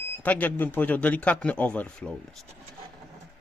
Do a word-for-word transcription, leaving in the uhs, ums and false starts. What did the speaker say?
Tak jakbym powiedział, delikatny overflow jest.